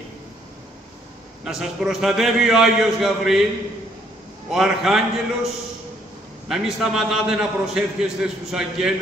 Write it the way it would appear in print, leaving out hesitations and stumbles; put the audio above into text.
Να σας προστατεύει ο Άγιος Γαβριήλ, ο Αρχάγγελος, να μην σταματάτε να προσεύχεστε στους αγγέλους.